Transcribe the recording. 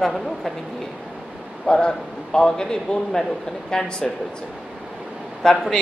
হলো, ওখানে গিয়ে পাওয়া গেলে বোন ম্যারো ওখানে ক্যান্সার হয়েছে। তারপরে।